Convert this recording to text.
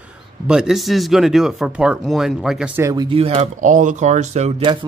But this is going to do it for part one. Like I said, we do have all the cars, so definitely.